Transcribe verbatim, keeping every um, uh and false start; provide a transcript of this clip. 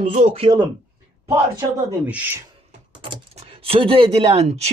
Okuyalım. Parçada demiş. Sözü edilen